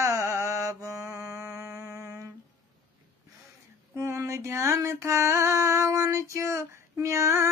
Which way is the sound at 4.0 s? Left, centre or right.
Right.